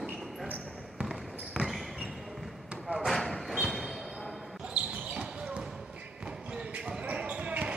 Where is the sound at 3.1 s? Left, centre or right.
Centre.